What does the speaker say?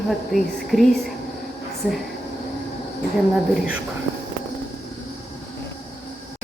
Бігати скрізь. Все. Йдемо на доріжку.